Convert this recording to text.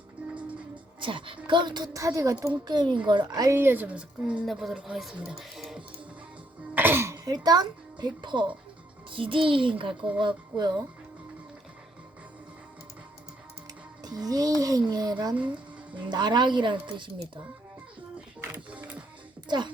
자, 그럼 토타디가 똥게임인 걸 알려주면서 끝내보도록 하겠습니다. 일단 100% DJ행 갈 것 같고요. DJ행이란 나락이라는 뜻입니다. 자,